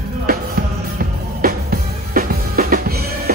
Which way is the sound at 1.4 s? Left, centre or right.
Right.